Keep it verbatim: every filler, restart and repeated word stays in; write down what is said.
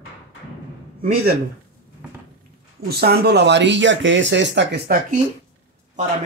Mídelo. Usando la varilla que es esta que está aquí para